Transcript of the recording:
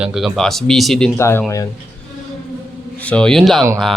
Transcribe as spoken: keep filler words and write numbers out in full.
Ng gagamba kasi busy din tayo ngayon. So, yun lang. Ah,